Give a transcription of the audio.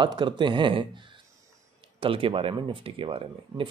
बात करते हैं कल के बारे में, निफ्टी के बारे में।